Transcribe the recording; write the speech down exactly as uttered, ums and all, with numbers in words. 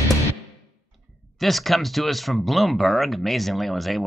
This comes to us from Bloomberg. Amazingly, I was able